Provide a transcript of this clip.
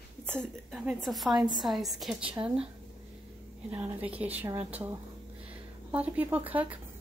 It's a fine size kitchen, you know, in a vacation rental. A lot of people cook.